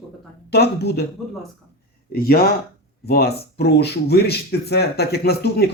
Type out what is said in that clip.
Клопотання. Так буде. Будь ласка. Я вас прошу вирішити це так, як наступні.